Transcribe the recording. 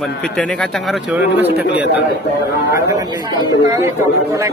Bedanya kacang karo Jawa itu kan sudah kelihatan. Kacang kan kayak gini.